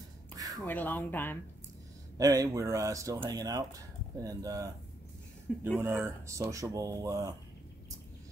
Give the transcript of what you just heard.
Wait a long time. Anyway, we're still hanging out and doing our sociable.